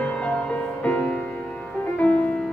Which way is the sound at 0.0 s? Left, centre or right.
Centre.